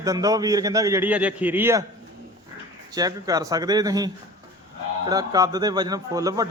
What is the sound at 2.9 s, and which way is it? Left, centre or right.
A man's voice, centre.